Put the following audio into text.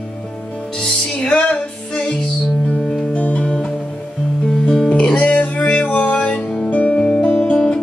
To see her face in everyone.